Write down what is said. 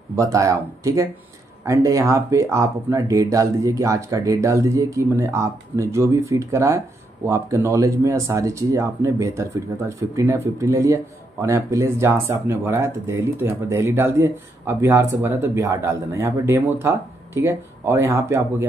बताया हूँ, ठीक है। एंड यहाँ पे आप अपना डेट डाल दीजिए कि आज का डेट डाल दीजिए कि मैंने आपने जो भी फीड करा है वो आपके नॉलेज में है, सारी चीज़ें आपने बेहतर फीड करा। तो आज 15 है, 15 ले लिया। और यहाँ प्लेस जहाँ से आपने भरा है तो दिल्ली, तो यहाँ पर दिल्ली डाल दिए। अब बिहार से भरा है तो बिहार डाल देना। यहाँ पे डेमो था, ठीक है। और यहाँ पे आपको क्या